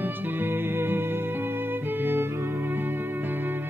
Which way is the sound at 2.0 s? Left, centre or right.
Right.